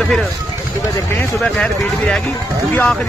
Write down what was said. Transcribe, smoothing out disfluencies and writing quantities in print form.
फिर सुबह देखेंगे, सुबह खैर भीड़ भी रहेगी क्योंकि आखिरी।